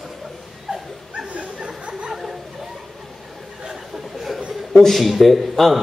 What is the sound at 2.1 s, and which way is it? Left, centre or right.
Chatter, centre.